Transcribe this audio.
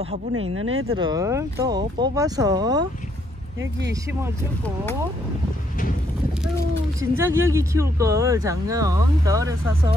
화분에 있는 애들을 또 뽑아서 여기 심어주고. 아유, 진작 여기 키울걸. 작년 가을에 사서.